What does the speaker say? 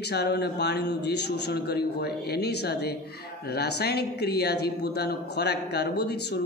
ક્ષારો અને પાણીનું જે શોષણ કર્યું હોય એની સાથે રાસાયણિક ક્રિયાથી પોતાનો ખોરાક કાર્બોદિત સ્વરૂપ.